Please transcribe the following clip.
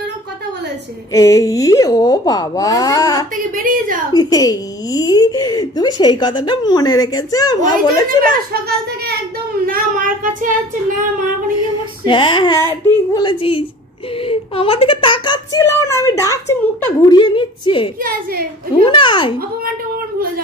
কথা বলেছে। এই ও বাবা, ঘর থেকে বেরিয়ে যাও। এই তুমি সেই কথাটা মনে রেখেছো? মা বলেছিল সকাল থেকে একদম না মার কাছে আছে না মার ওখানে গিয়ে বসছে। হ্যাঁ হ্যাঁ ঠিক বলেছিস। আমার দিকে তাকাচ্ছিল না, আমি ডাকছি মুখটা ঘুরিয়ে নিচ্ছে। কি আছে? নাই অপমান টপমান ভুলে যাও।